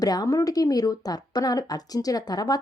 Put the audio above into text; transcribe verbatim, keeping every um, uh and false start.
బ్రాహ్మణుడికి మీరు తర్పణాలు అర్చించిన తర్వాత.